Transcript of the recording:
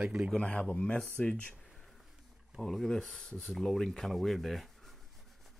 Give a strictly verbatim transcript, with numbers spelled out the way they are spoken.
Likely gonna have a message. Oh, look at this. This is loading kinda weird there.